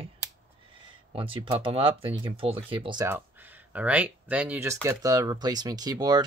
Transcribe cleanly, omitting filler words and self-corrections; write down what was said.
Once you pop them up, then you can pull the cables out. Alright, then you just get the replacement keyboard.